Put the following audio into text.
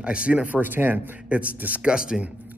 I seen it firsthand. It's disgusting.